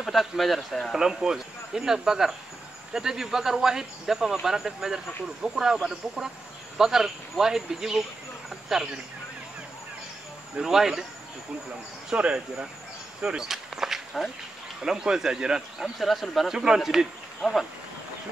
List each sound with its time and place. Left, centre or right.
0.0 s speech: centre
0.9 s speech: centre
8.5 s a sound: centre
10.6 s speech: centre
12.1 s speech: right
13.4 s walk: centre
14.8 s speech: centre
16.0 s speech: centre
16.5 s speech: centre
17.4 s speech: centre